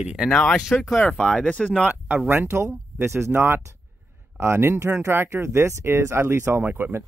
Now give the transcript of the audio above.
And now I should clarify, this is not a rental. This is not an intern tractor. This is, I lease all my equipment.